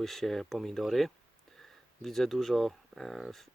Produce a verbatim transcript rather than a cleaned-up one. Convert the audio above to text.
Się pomidory. Widzę dużo e,